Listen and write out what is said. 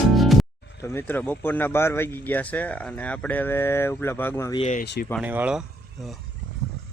તો મિત્રો, બપોરના 12 વાગી ગયા છે અને આપણે હવે ઉપલા ભાગમાં વીઆઈ છીએ પાણી વાળવા.